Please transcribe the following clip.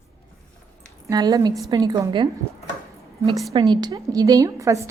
நல்லா மிக்ஸ் பண்ணிக்கோங்க. மிக்ஸ் பண்ணிவிட்டு இதையும் ஃபஸ்ட்டு.